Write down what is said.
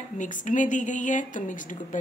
Mixed में दी गई है तो मिक्स्ड को।